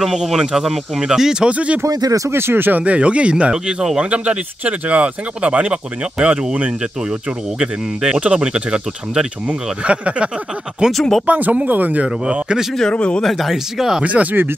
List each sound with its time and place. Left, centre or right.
0.0 s speech: centre
1.4 s speech: right
2.3 s speech: right
2.7 s speech: right
3.5 s speech: centre
4.1 s speech: right
9.5 s speech: right
10.9 s speech: centre
11.2 s speech: right
12.0 s speech: right
12.9 s speech: left
13.2 s speech: centre
14.0 s speech: right